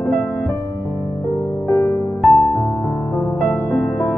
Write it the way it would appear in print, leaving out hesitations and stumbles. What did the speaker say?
(no speech)